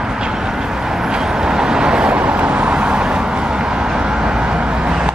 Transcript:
(no speech)